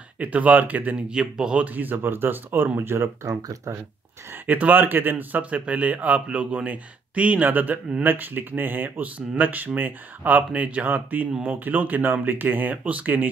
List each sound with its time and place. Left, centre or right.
0.2 s speech: right
1.1 s speech: centre
1.6 s speech: right
4.3 s speech: right